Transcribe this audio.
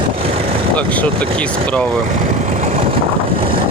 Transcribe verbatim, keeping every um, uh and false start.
Так що такі справи.